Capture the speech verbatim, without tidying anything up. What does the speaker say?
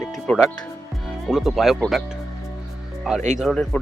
একটি প্রোডাক্ট, মূলত bio product. আর এই ধরনের।